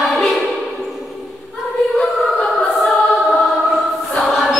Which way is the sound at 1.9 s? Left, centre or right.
Centre.